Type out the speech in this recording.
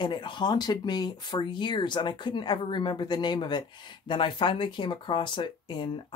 And it haunted me for years, and I couldn't ever remember the name of it. Then I finally came across it in